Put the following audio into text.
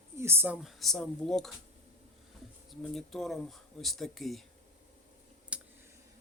І сам блок з монітором ось такий.